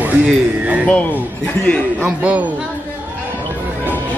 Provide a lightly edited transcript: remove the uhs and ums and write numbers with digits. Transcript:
Yeah. I'm bold. Yeah. I'm bold.